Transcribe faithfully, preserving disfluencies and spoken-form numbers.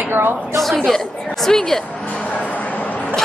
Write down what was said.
Girl. Swing it. Swing it.